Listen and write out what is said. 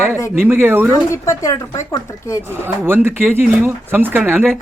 ನಿಮಗೆ ಅವರು ನಮ್ಗೆ 22 ರೂಪಾಯಿ ಕೊಡ್ತಾರೆ ಕೆಜಿ. 1 ಕೆಜಿ ನೀವು ಸಂಸ್ಕರಣೆ ಅಂದರೆ.